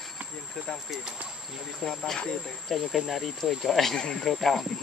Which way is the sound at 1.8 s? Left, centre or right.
Centre.